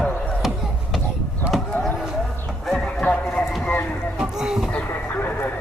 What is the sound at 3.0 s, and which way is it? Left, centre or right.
Horse, left.